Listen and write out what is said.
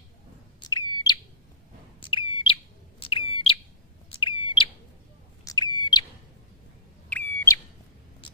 (no speech)